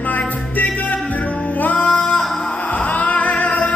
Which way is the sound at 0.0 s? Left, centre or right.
Left.